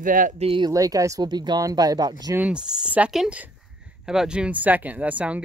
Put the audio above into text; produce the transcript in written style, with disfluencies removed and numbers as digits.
That the lake ice will be gone by about June 2nd. How about June 2nd? That sound good?